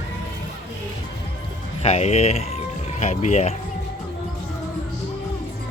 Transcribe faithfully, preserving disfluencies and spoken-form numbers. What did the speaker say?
ขาย ขายเบียร์